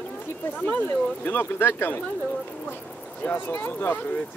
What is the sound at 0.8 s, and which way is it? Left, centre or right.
Speech, left.